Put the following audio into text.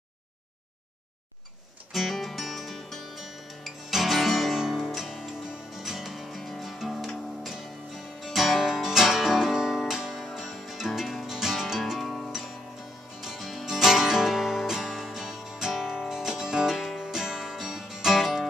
(no speech)